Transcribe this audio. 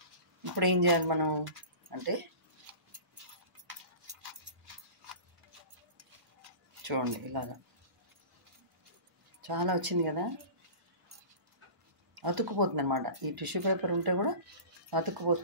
ఇప్పుడు ఏం చేయాలి మనం అంటే చూడండి, ఇలాగా చాలా వచ్చింది కదా, అతుక్కుపోతుంది అనమాట. ఈ టిష్యూ పేపర్ ఉంటే కూడా అతుక్కుపోతుంది.